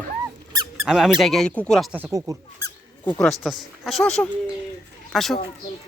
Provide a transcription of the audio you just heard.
আমি যাই, এই কুকুর আসতেছে, কুকুর কুকুর আসতেছে। আসো আসো আসো।